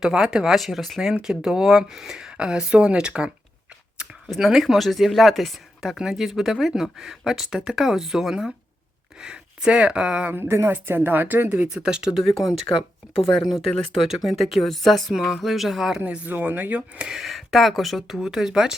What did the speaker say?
Готувати ваші рослинки до сонечка. На них може з'являтись, так, надіюсь, буде видно, бачите, така ось зона. Це династія Даджі. Дивіться, та, що до віконечка повернутий листочок, він такий ось засмаглий, вже гарний з зоною. Також отут, ось, бачите,